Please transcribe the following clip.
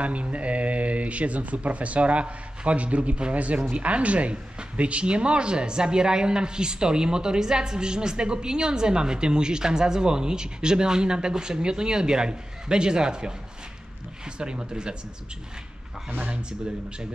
Egzamin, siedząc u profesora, wchodzi drugi profesor, mówi: Andrzej, być nie może, zabierają nam historię motoryzacji, przecież my z tego pieniądze mamy, ty musisz tam zadzwonić, żeby oni nam tego przedmiotu nie odbierali. Będzie załatwione. No, historię motoryzacji nas uczyli. Na mechanice budowy maszyn.